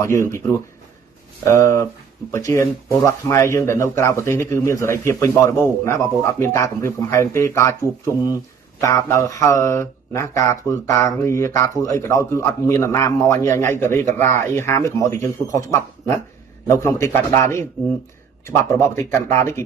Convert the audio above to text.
យើងពីព្រោះប្រជាពលរដ្ឋខ្មែរយើងដែលនៅក្រៅប្រទេសនេះគឺមានសេរីភាពពេញបរិបូរណ៍ណាបងប្អូនអត់មានការគំរាមកំហែងទេការជួបជុំការដើរហើរណាការធ្វើការងារការធ្វើអីក៏ដោយគឺអត់មាននរណាមកញ៉ៃញ៉ៃការ៉េការ៉ាអីហាមទេកុំឲ្យតែយើងធ្វើខុសច្បាប់ណានៅក្នុងប្រទេសកាណាដានេះច្បាប់របស់ប្រទេសកាណាដានេះគេ។